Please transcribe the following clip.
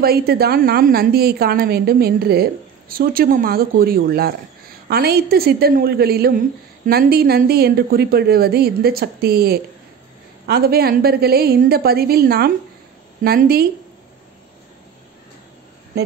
வைத்துதான் நாம் நந்தியை காண வேண்டும் என்று சூட்சுமமாக கூறியுள்ளார். அனைத்து சித்த நூல்களிலும் நந்தி நந்தி என்று குறிப்பிடுவது இந்த சக்தியே. ஆகவே அன்பர்களே, இந்த பதிவில் நாம் நந்தி.